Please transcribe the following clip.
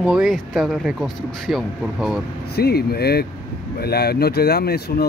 ¿Cómo ve esta reconstrucción, por favor? Sí, la Notre Dame es uno